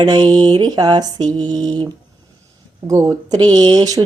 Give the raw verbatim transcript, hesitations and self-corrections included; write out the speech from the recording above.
गणैरिहासि। गोत्रेषु।